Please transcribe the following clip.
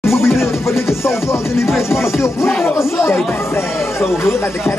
Where we live, if a nigga sold drugs and he rich, mama still proud of us. Daddy so hood like the cat.